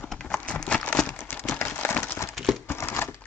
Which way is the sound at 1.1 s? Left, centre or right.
Left.